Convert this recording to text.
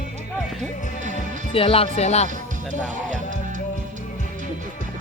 เสียหลัก เสียหลัก ด้านหน้าไม่ยัง